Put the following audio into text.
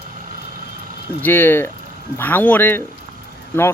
যে ভাঙড়ে।